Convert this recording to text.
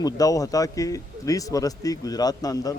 મુદ્દાઓ હતા કે 30 વર્ષથી ગુજરાતના અંદર.